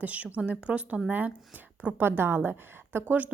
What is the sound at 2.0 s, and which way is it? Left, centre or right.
A woman's voice, right.